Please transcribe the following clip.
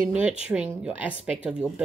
You're nurturing your aspect of your